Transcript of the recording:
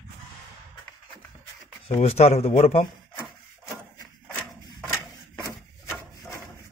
So we'll start with the water pump.